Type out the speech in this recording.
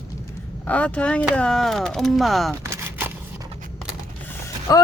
아, 다행이다. 엄마.